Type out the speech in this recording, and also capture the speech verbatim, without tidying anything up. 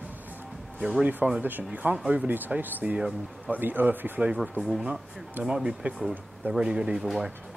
Yeah, really fun addition. You can't overly taste the um, like the earthy flavour of the walnut. They might be pickled. They're really good either way.